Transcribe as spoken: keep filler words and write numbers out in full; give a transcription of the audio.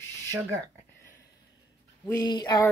Sugar. We are.